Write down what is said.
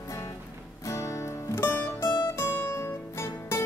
(no speech)